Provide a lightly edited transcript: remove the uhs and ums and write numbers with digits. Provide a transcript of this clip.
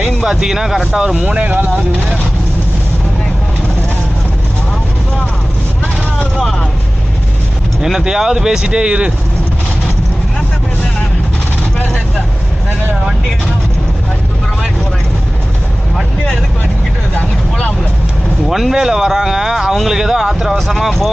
Time பார்த்தீங்கன்னா கரெக்டாக ஒரு 3:15 ஆகுது. என்னத்தையாவது பேசிட்டே இரு. ஒன் வேல வராங்க, அவங்களுக்கு ஏதோ ஆத்திர அவசரமாக போக.